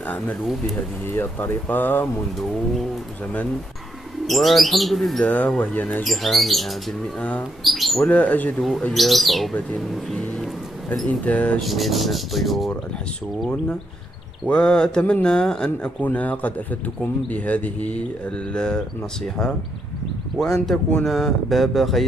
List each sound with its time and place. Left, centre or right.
0.7 s speech: left
4.3 s speech: centre
5.2 s speech: left
6.0 s speech: centre
7.2 s speech: left
7.6 s speech: centre
8.0 s speech: left
8.9 s speech: centre
11.1 s speech: left
11.6 s speech: centre
14.5 s speech: centre
16.0 s speech: left
18.5 s speech: centre